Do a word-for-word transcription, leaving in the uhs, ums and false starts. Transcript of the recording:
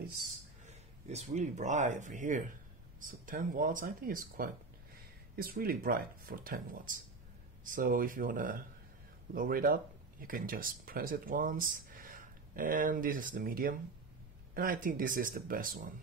It's, it's really bright over here. So ten watts, I think it's quite, it's really bright for ten watts. So if you wanna lower it up, you can just press it once. And this is the medium, and I think this is the best one.